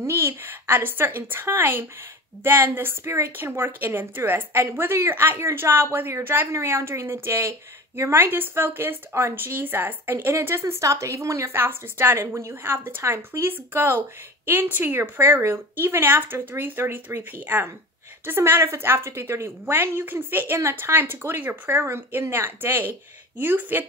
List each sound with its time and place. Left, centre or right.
0.0 s a woman's voice: right
11.5 s a woman's voice: right
12.4 s speech: right
12.7 s a woman's voice: right